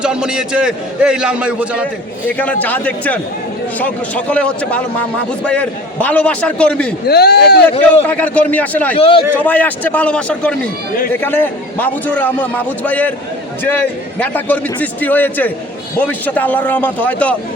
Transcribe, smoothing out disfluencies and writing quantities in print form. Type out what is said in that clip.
জন্ম নিয়েছে এই লালমাই উপজেলাতে। এখানে যা দেখছেন সকলে হচ্ছে মাহফুজ ভাইয়ের ভালোবাসার কর্মী। এগুলো কেউ টাকার কর্মী আসে নাই, সবাই আসছে ভালোবাসার কর্মী। এখানে মাহফুজ ভাইয়ের যে নেতা কর্মী সৃষ্টি হয়েছে, ভবিষ্যতে আল্লাহর রহমত হয়তো।